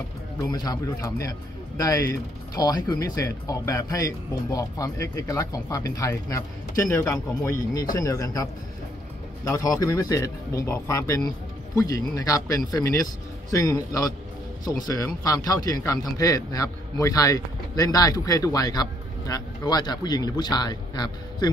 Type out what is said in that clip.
บรมราชาภินุธรรมเนี่ยได้ทอให้คืนพิเศษออกแบบให้บ่งบอกความเอกลักษณ์ของความเป็นไทยนะครับ เช่นเดียวกันของมวยหญิงนี่เช่นเดียวกันครับ เราทอขึ้นเป็นพิเศษบ่งบอกความเป็นผู้หญิงนะครับ เป็นเฟมินิสต์ซึ่งเราส่งเสริมความเท่าเทียมกันทางเพศนะครับ มวยไทยเล่นได้ทุกเพศทุกวัยครับนะไม่ว่าจะผู้หญิงหรือผู้ชายนะครับซึ่ง